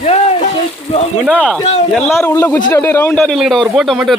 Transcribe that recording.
குண்டா எல்லாரும் உள்ள குச்சிட்டு அப்படியே ரவுண்டா நில்லுங்கடா, ஒரு போட்டோ மட்டும்.